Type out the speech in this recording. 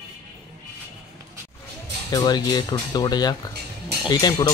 এবার গিয়ে টোটোতে ওঠা যাক। এই টাইম টোটো।